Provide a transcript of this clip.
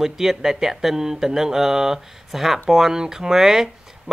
មួយទៀតដែលតាក់ទិនទៅនឹងសហព័ន្ធខ្មែរ។